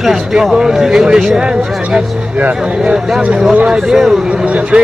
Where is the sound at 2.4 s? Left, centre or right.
Right.